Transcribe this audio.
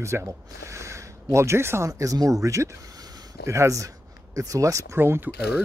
XAML. While JSON is more rigid, it's less prone to errors.